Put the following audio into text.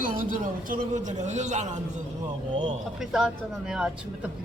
언제나 저런 것들이 어디서 안 좋아하고. 커피 싸왔잖아. 내가 아침부터.